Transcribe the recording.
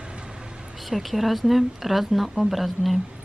Всякие разные, разнообразные.